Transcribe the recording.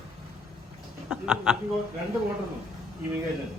രണ്ട് മോട്ടറും ഈ.